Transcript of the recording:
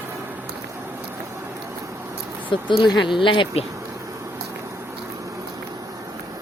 സുത്തുന്ന് നല്ല ഹാപ്പിയാ.